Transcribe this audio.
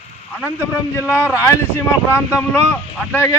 అనంతపురం జిల్లా రాయలసీమ ప్రాంతంలో అట్లాగే.